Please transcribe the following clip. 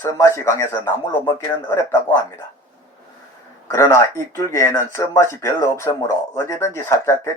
쓴맛이 강해서 나물로 먹기는 어렵다고 합니다. 그러나 잎줄기에는 쓴맛이 별로 없으므로 언제든지 살짝.